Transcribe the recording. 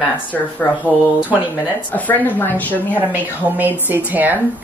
Master for a whole 20 minutes. A friend of mine showed me how to make homemade seitan.